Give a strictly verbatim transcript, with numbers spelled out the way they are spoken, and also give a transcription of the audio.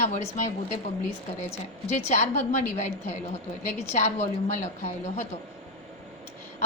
વર્ષમાં એ પોતે પબ્લિશ કરે છે, જે ચાર ભાગમાં ડિવાઈડ થયેલો હતો, એટલે કે ચાર વોલ્યુમમાં લખાયેલો હતો.